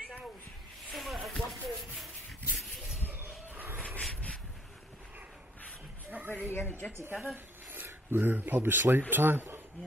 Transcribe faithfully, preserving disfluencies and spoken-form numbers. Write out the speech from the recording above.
Not very energetic, are they? Yeah, probably sleep time.